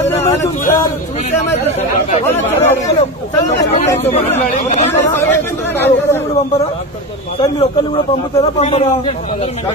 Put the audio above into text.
ఒక్కరిని కూడా పంపరా సార్? మీరు ఒక్కరిని కూడా పంపుతారా పంపరా?